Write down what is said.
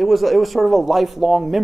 It was sort of a lifelong memory.